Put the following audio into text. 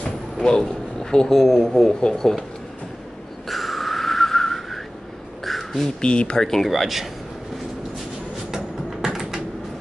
Whoa, ho, ho, ho, ho, ho. Creepy parking garage.